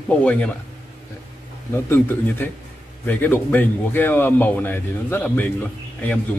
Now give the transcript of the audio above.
Zippo anh em ạ. Đấy, nó tương tự như thế. Về cái độ bền của cái màu này thì nó rất là bền luôn. Anh em dùng.